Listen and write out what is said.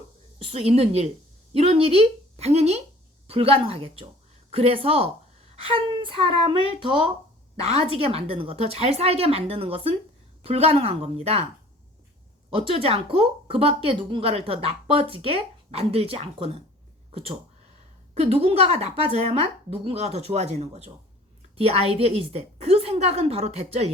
수 있는 일, 이런 일이 당연히 불가능하겠죠. 그래서 한 사람을 더 나아지게 만드는 것, 더 잘 살게 만드는 것은 불가능한 겁니다. 어쩌지 않고 그 밖에 누군가를 더 나빠지게 만들지 않고는. 그쵸? 그 누군가가 나빠져야만 누군가가 더 좋아지는 거죠. The idea is that. 그 생각은 바로 that절.